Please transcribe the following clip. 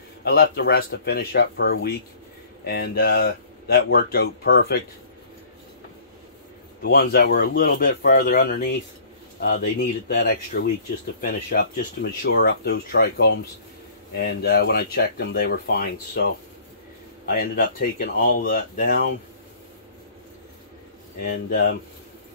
I left the rest to finish up for a week, and that worked out perfect. The ones that were a little bit farther underneath, they needed that extra week just to finish up, just to mature up those trichomes. And when I checked them, they were fine. So I ended up taking all that down, and